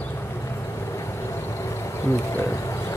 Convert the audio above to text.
Okay.